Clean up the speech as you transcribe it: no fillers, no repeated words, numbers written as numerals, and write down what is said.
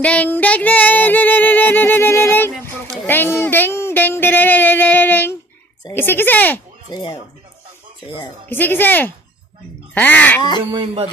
Ding, ding, ding, ding, ding, ding, ding, ding, ding, ding, ding, ding, ding, ding. Kisi, kisi. Sayaw. Sayaw. Kisi, kisi. Ha! Tignan mo yung bata.